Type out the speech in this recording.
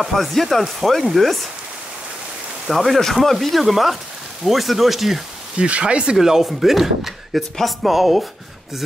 Passiert dann Folgendes. Da habe ich ja schon mal ein Video gemacht, wo ich so durch die Scheiße gelaufen bin. Jetzt passt mal auf. Das